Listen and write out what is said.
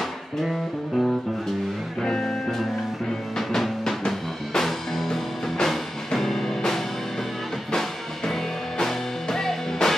(no speech)